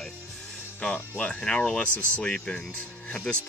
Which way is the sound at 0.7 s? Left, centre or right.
Left.